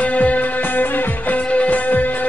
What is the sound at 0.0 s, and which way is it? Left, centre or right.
Music, left.